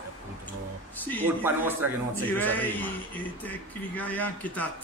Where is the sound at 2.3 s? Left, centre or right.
Centre.